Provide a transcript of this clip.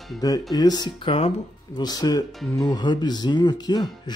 E daí esse cabo, você no hubzinho aqui, ó,